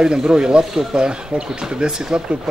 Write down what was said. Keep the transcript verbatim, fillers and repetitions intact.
Zavidan broj laptopa, oko četrdeset laptopa.